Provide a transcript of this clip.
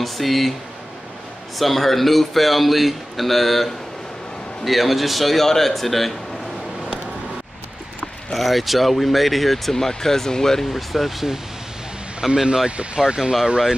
See some of her new family, and yeah, I'm going to just show you all that today. All right, you all, we made it here to my cousin wedding reception. I'm in the parking lot right